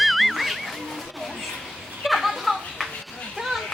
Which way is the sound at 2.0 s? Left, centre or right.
Centre.